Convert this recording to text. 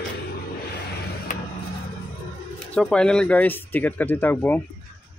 So finally guys, ticket katitakbong.